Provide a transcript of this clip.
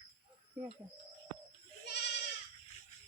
ঠিক আছে।